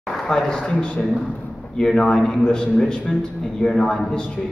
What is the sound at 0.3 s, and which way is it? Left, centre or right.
A man's voice, centre.